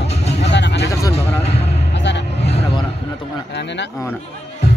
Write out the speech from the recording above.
Asa na kana? Jackson ba kana? Asa na? Kana ba kana? Ano tong kana? Kana na? Oo na.